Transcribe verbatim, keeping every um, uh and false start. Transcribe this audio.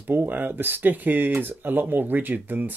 Uh, the stick is a lot more rigid than